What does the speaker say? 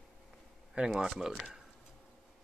Heading lock mode.